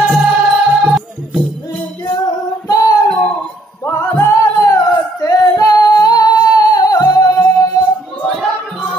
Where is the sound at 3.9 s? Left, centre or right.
Left.